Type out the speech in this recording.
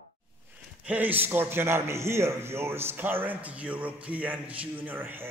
Hey Scorpion Army here, yours current European Junior.